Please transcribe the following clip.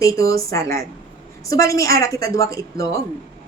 Potato salad. So, bali may ara kita duha ka itlog.